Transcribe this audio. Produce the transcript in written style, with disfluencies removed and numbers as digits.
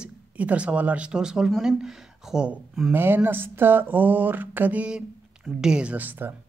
ایتر سوال چطور solve مونین؟ خو man است اور کدی days است.